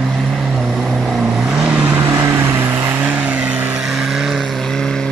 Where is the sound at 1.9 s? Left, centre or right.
Right; by 3.8 s centre.